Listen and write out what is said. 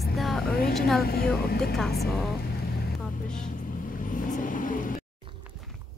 The original view of the castle. Published.